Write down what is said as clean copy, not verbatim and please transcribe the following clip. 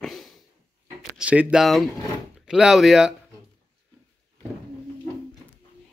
Sit down. Claudia.